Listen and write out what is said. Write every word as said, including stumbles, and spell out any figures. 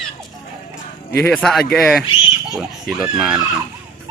อีเฮซะไอแก คุณขี่รถมานะฮะ